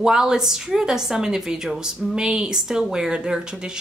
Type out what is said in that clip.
While it's true that some individuals may still wear their traditional